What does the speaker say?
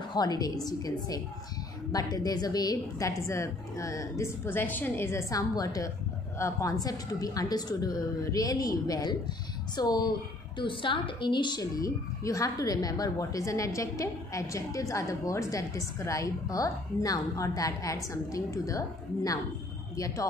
Holidays, you can say. But there's a way that is a this possession is a somewhat a concept to be understood really well. So to start initially, you have to remember what is an adjective. Adjectives are the words that describe a noun or that add something to the noun. We are talking.